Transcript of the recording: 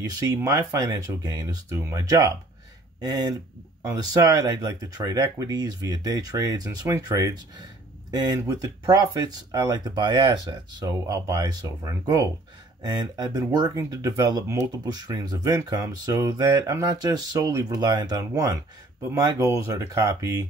You see, my financial gain is through my job. And on the side, I'd like to trade equities via day trades and swing trades. And with the profits, I like to buy assets. So I'll buy silver and gold. And I've been working to develop multiple streams of income so that I'm not just solely reliant on one, but my goals are to copy